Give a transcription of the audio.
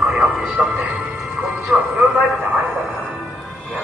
かりアップしたってこっちは匂うタイプじゃないんだから。